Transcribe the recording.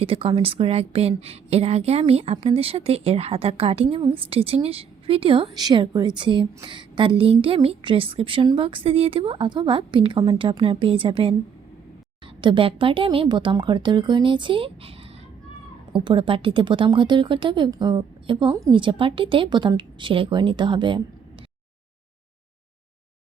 Comments করে রাখবেন। এর আগে আমি আপনাদের সাথে এর হাতার কাটিং এবং স্টিচিংয়ের ভিডিও শেয়ার করেছি, তার লিঙ্কটি আমি ডেসক্রিপশন বক্সে দিয়ে দেবো অথবা পিন কমেন্টে আপনারা পেয়ে যাবেন। তো ব্যাক পার্টে আমি বোতাম ঘর তৈরি করে নিয়েছি। উপরের পার্টটিতে বোতাম ঘর তৈরি করতে হবে এবং নিচের পার্টটিতে বোতাম সেলাই করে নিতে হবে।